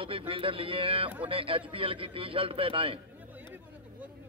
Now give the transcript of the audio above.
भी फील्डर लिए हैं उन्हें HBL की टी शर्ट पहनाएं।